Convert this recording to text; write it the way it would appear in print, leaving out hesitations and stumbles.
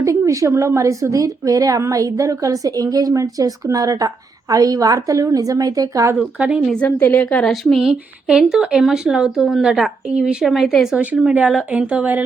Shooting విషయంలో మరి సుధీర్ వేరే అమ్మాయి ఇద్దరు కలిసి ఎంగేజ్మెంట్ చేసుకున్నారట. అవి వార్తలు నిజమైతే కాదు, కానీ నిజం తెలియక రష్మి ఎంతో ఎమోషనల్ అవుతూ ఉందట. ఈ విషయం అయితే సోషల్ మీడియాలో ఎంతో వైరల్.